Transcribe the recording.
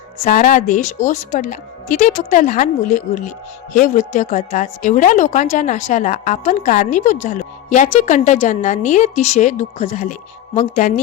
सारा देश ओस पडला. तिथे फक्त लहान मुले उरली. हे वृत्त कळताच एवढ्या लोकांच्या नाशाला आपण कारणीभूत झालो याचे कंटजांना निरतिशय दुःख झाले. मग त्यांनी.